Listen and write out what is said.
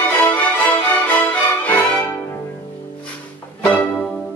(no speech)